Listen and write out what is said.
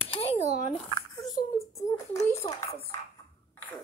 Hang on, there's only 4 police officers.